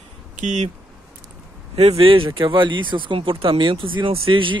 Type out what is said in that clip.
Que reveja, que avalie seus comportamentos e não seja